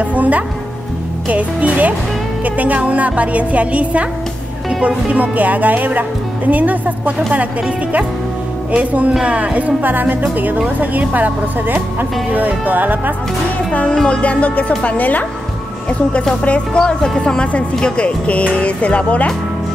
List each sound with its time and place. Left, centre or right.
0.0 s music: right
1.3 s a woman's voice: right
8.7 s a woman's voice: right
14.0 s a woman's voice: left
16.4 s speech: left